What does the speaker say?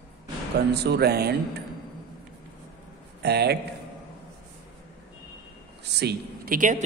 Concurrent at C, ठीक है। तो